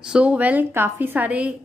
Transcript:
so well, काफ़ी सारे